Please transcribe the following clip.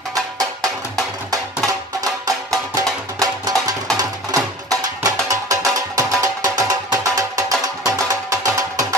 (no speech)